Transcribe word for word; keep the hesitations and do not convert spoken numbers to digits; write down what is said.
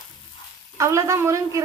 அவ்வளோதான் முருங்கைக்கீரை.